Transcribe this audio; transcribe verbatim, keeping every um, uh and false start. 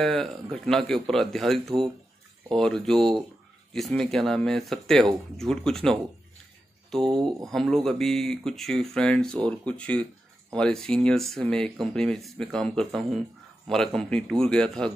घटना के ऊपर आधारित हो और जो जिसमें क्या नाम है सत्य हो, झूठ कुछ ना हो। तो हम लोग अभी कुछ फ्रेंड्स और कुछ हमारे सीनियर्स में एक कंपनी में जिसमें काम करता हूँ, हमारा कंपनी टूर गया था।